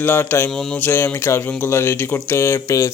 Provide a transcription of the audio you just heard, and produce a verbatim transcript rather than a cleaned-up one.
Time অনুযায়ী আমি কার্ভিংগুলো ready করতে পেরেছি।